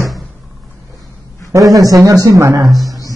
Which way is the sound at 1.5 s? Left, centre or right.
Right.